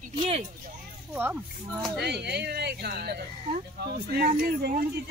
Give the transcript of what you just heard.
ये। वो हम। हाँ? नानी।